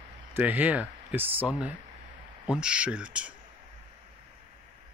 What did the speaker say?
Der Herr ist Sonne und Schild.